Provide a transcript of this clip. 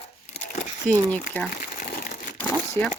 Фініки. Ось як.